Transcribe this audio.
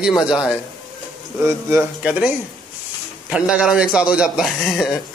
ही मज़ा है। कहते नहीं, ठंडा गर्म एक साथ हो जाता है।